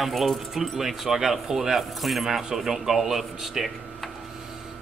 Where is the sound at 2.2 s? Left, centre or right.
Centre.